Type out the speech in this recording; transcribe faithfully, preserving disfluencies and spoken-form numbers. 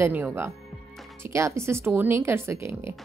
नहीं होगा, ठीक है, आप इसे स्टोर नहीं कर सकेंगे।